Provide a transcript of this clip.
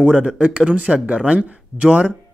መወዳደር እቅዱን ሲያጋራኝ ጀዋር።